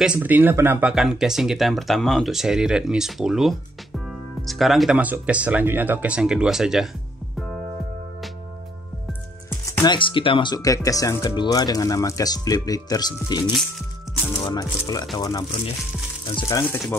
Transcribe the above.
Oke, seperti inilah penampakan casing kita yang pertama untuk seri Redmi 10. Sekarang kita masuk case selanjutnya atau case yang kedua saja. Next, kita masuk ke case yang kedua dengan nama case Flip Liter seperti ini, dengan warna coklat atau warna brown ya. Dan sekarang kita coba